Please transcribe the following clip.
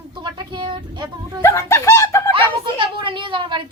তোমারটা খেয়ে এত মোটা হয়েছে। এই মুকুলদা, বউরে নিয়ে যাও আমার বাড়িতে।